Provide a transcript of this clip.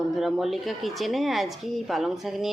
বন্ধুরা, মল্লিকা কিচেনে আজকে এই পালং শাক নিয়ে।